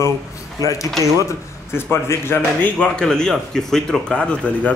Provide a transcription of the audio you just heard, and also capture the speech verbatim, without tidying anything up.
Aqui tem outra, vocês podem ver que já não é nem igual aquela ali, ó, porque foi trocado, tá ligado?